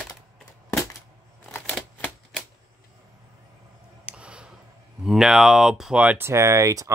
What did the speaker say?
No, potato.